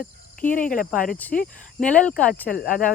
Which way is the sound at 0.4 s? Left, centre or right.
Left.